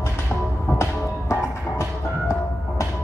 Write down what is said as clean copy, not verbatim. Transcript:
(no speech)